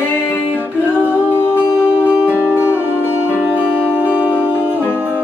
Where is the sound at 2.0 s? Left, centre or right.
Right.